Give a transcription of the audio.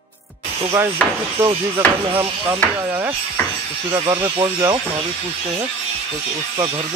तो गाइस देख सकते हो जिस जगह में हम काम पे आया है उसी का घर में पहुंच गया हूँ। अभी पूछते हैं तो उसका घर।